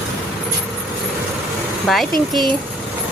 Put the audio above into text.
Bye Pinky.